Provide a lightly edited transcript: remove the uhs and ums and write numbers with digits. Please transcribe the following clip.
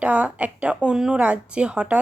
একটা অন্য রাজ্যে হঠাৎ।